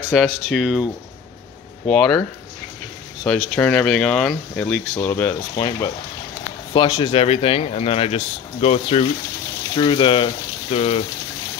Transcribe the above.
Access to water. So I just turn everything on. It leaks a little bit at this point, but flushes everything, and then I just go through the